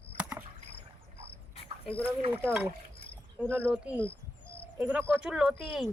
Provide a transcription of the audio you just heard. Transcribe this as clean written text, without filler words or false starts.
এগুলো আমি নিতে হবে। এগুলো লতি, এগুলো কচুর লতি।